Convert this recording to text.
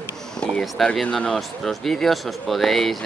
Y estar viendo nuestros vídeos, os podéis